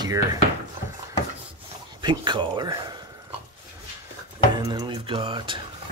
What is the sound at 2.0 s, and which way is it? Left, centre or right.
Speech, centre.